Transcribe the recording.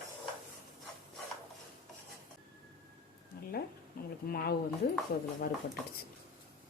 நல்லா நம்மளுக்கு மாவு வந்து இப்போ இதில் வறுபட்டுடுச்சு.